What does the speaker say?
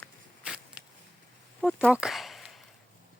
Отак.